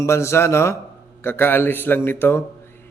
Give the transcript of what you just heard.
Bansa, no? Kakaalis lang nito.